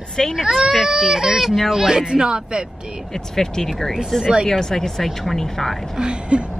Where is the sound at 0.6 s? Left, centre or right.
Centre; by 2.6 s right.